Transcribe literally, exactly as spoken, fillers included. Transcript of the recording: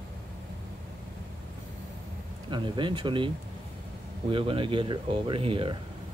And eventually we are gonna get it over here.